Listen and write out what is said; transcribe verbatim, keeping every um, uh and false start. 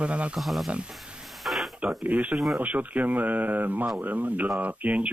Problemem alkoholowym. Tak, jesteśmy ośrodkiem e, małym dla pięciu.